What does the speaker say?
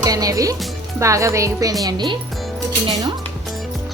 అనేవి బాగా వేగిపోయినాయండి. ఇప్పుడు నేను